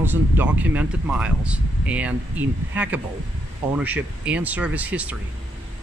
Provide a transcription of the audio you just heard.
Documented miles and impeccable ownership and service history.